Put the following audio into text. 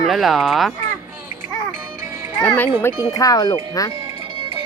แล้วเหรอ แล้วทำไมหนูไม่กินข้าวอะลูกฮะ?